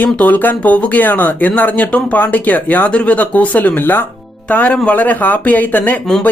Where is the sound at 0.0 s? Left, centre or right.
Left.